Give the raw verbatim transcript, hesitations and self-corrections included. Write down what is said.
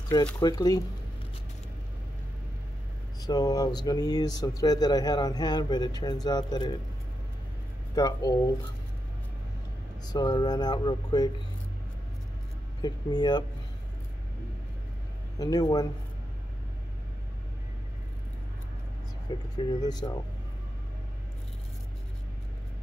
Thread quickly. So I was gonna use some thread that I had on hand, but it turns out that it got old. So I ran out real quick, picked me up a new one. Let's see if I can figure this out.